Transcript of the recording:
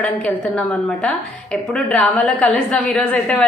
వెళ్తున్నాం అనమాట. ఎప్పుడు డ్రామాలో కలుస్తాం, ఈరోజు అయితే.